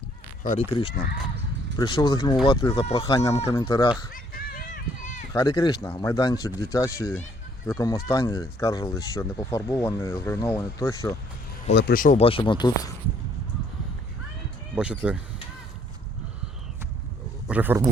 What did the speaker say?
Харі Крішна. Прийшов зафільмувати за проханням в коментарях. Харі Крішна, майданчик дитячий, в якому стані, скаржились, що не пофарбований, зруйнований тощо. Але прийшов, бачимо тут, бачите, вже фарбують.